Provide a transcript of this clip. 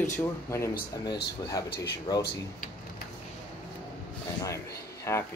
Tour. My name is Emmett with Habitation Realty, and I'm happy.